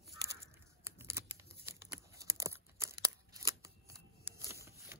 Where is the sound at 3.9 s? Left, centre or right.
Centre.